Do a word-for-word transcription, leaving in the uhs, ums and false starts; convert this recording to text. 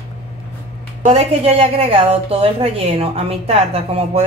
Luego de que yo haya agregado todo el relleno a mi tarta, como pueden